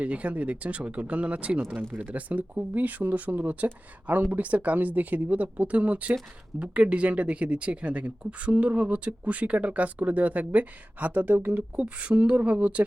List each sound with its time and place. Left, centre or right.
0.0 s speech: right
11.3 s speech: right
11.8 s speech: right